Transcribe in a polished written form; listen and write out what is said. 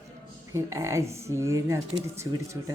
പിന്നെ അയ്യേ, ഞാൻ തിരിച്ചു പിടിച്ചു.